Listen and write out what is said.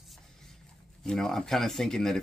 You know, I'm kind of thinking that if